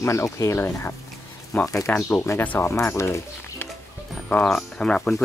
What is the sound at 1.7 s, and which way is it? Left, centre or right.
Speech, left.